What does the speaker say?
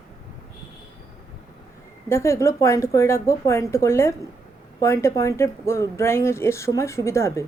দেখো, এগুলো পয়েন্ট করে রাখবো। পয়েন্ট করলে পয়েন্টে পয়েন্টে ড্রয়িংয়ের সময় সুবিধা হবে।